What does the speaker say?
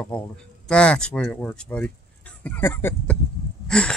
Holder. That's the way it works, buddy.